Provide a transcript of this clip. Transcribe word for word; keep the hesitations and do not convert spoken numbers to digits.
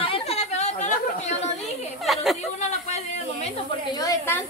Esa la pegó de plano porque yo lo dije, pero sí uno la puede decir en el momento, porque yo de tanto.